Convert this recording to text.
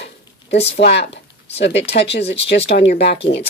this flap, so if it touches, it's just on your backing. It's